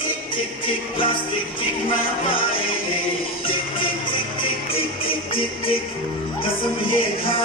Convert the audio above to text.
Tick tick plastic tick ना पाए। Tick tick tick tick tick tick tick tick कसम ये।